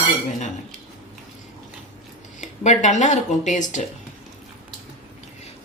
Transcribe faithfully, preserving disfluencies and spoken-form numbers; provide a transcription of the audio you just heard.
போடுவேன் நான். பட் நல்லா இருக்கும் டேஸ்ட்டு.